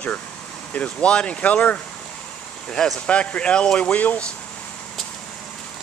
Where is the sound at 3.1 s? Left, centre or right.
Left.